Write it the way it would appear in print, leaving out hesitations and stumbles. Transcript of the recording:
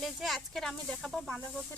যে আজকের আমি দেখাবো বাঁধাকপির।